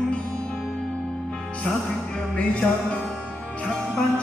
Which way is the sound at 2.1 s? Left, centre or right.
Centre.